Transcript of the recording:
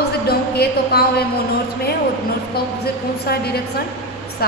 Dong के तो काओ है वो नॉर्थ में है और नॉर्थ का ऑपोजिट कौन सा है डायरेक्शन?